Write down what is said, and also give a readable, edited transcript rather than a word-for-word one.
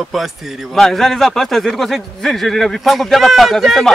Pasiteri. Man, zani za pasiteri ziri rwose zinjirira ibipangu by'abapfakazi se man.